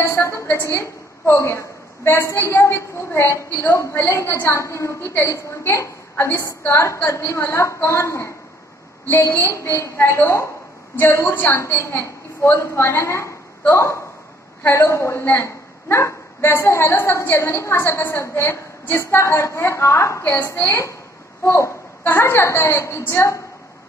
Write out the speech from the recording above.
शब्द प्रचलित हो गया। वैसे यह भी खूब है कि लोग भले ही न जानते हों कि टेलीफोन के आविष्कार करने वाला कौन है, लेकिन वे हेलो जरूर जानते हैं कि फोन उठाना है तो हेलो बोलना है ना। वैसे हेलो शब्द जर्मनी भाषा का शब्द है जिसका अर्थ है आप कैसे हो। कहा जाता है कि जब